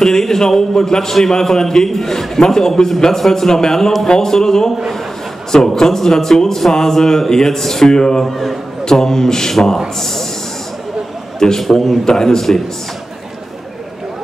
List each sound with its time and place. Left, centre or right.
0.0 s a man's voice: centre
8.3 s a man's voice: centre
8.8 s a man's voice: centre
11.3 s a man's voice: centre